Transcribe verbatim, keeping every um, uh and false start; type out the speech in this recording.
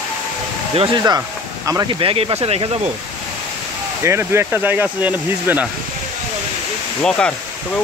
দেবাশিস দা, আমরা কি ব্যাগ এই পাশে রেখে যাবো? এখানে দু একটা জায়গা আছে যেখানে ভিজবে না, লকার। তবে।